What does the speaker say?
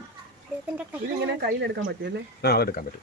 ഇതിങ്ങനെ കയ്യിലെടുക്കാൻ പറ്റുമല്ലേ? ആ, അതെടുക്കാൻ പറ്റും.